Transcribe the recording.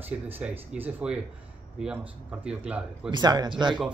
7-6. Y ese fue, digamos, un partido clave. Después bisagra, total.